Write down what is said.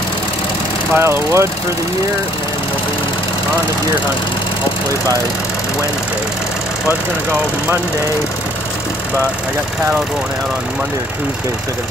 Pile of wood for the year, and we'll be on the deer hunting hopefully by Wednesday. Was gonna go Monday, but I got cattle going out on Monday or Tuesday, so I gotta